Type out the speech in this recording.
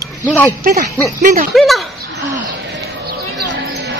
မင်းသား မင်းသား မင်းသား မင်းသား။